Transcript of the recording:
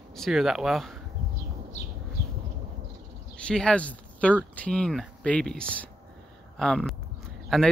See her that well. She has 13 babies. And they